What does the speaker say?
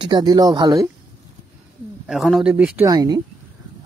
বৃষ্টিটা দিলেও ভালোই, এখন অবধি বৃষ্টি হয়নি।